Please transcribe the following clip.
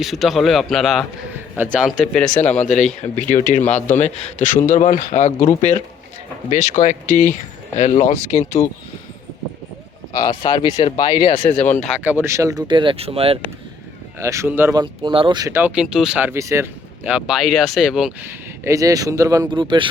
কিছুটা হলেও আপনারা জানতে পেরেছেন আমাদের এই ভিডিওটির মাধ্যমে। তো সুন্দরবন গ্রুপের বেশ কয়েকটি লঞ্চ কিন্তু সার্ভিসের বাইরে আছে, যেমন ঢাকা বরিশাল রুটের এক সময়ের সুন্দরবন 15, সেটাও কিন্তু সার্ভিসের বাইরে আছে। এবং এই যে সুন্দরবন গ্রুপের